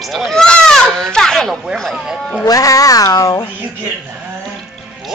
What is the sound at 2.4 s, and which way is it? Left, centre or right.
Speech, left.